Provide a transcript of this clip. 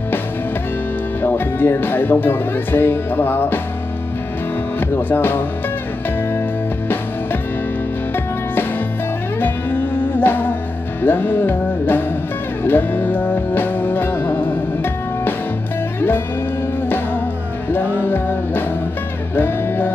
让我听见台东朋友们的声音，好不好？跟着我唱哦。啦啦啦啦啦啦啦啦啦啦啦啦啦啦。